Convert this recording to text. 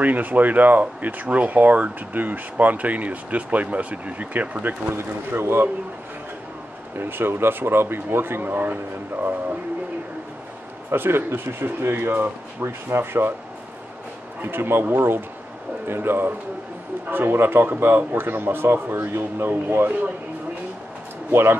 Screen is laid out, it's real hard to do spontaneous display messages. You can't predict where they're going to show up. And so that's what I'll be working on, and that's it. This is just a brief snapshot into my world. And so when I talk about working on my software, you'll know what I'm